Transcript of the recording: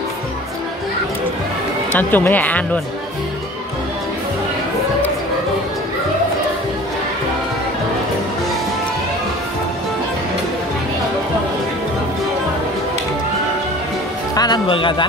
Ăn chung với Hải An luôn. An ăn vừa gà rán.